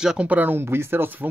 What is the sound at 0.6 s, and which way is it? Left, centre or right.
Speech, right.